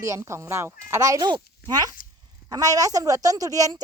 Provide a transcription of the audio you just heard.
เรียนของเรา อะไรลูกฮะ ทำไมวะสำรวจต้นทุเรียน